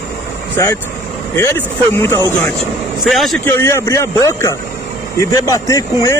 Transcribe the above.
Certo? Eles que foi muito arrogante. Você acha que eu ia abrir a boca e debater com ele?